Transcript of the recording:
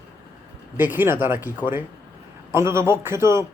দেখি না তারা কি করে। অন্তত পক্ষে তো।